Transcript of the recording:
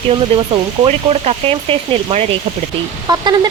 ദിവസവും കോഴിക്കോട് കക്കയം സ്റ്റേഷനിൽ മഴ രേഖപ്പെടുത്തി. പത്തനംതിട്ട.